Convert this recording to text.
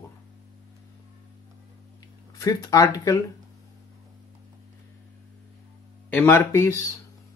Fifth article, MRPs.